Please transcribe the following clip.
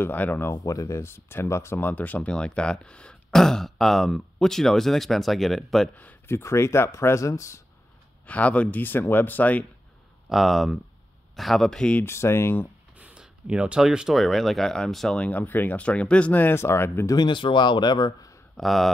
I don't know what it is, $10 a month or something like that, which, you know, is an expense. I get it. But if you create that presence, have a decent website, have a page saying, you know, tell your story, right? Like I'm selling, I'm creating, I'm starting a business, or I've been doing this for a while, whatever.